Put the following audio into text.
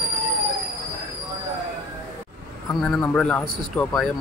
അങ്ങനെ നമ്മുടെ ലാസ്റ്റ് സ്റ്റോപ്പായ